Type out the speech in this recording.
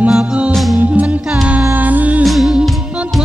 មកអូនមិនខានអូន។